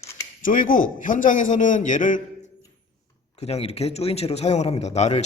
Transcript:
조이고 현장에서는 얘를 그냥 이렇게 조인 채로 사용을 합니다. 날을.